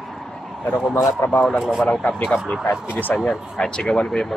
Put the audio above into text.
Pero kung mga trabaho lang na walang kable-kable, kahit bilisan yan, kahit sigawan ko yung mga